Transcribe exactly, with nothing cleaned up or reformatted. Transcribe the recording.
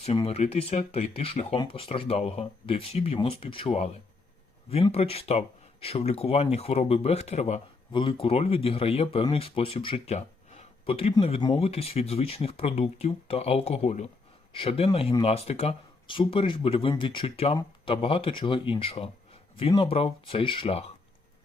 Цим миритися та йти шляхом постраждалого, де всі б йому співчували. Він прочитав, що в лікуванні хвороби Бехтерева велику роль відіграє певний спосіб життя. Потрібно відмовитись від звичних продуктів та алкоголю, щоденна гімнастика, всупереч больовим відчуттям та багато чого іншого. Він обрав цей шлях.